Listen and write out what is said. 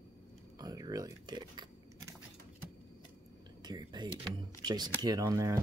That was really thick. Gary Payton, Jason Kidd on there.